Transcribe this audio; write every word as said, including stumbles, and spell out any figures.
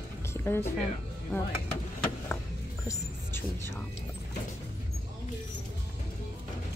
Cute. It is from a Christmas tree shop.